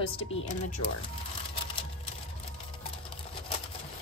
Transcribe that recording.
Supposed to be in the drawer.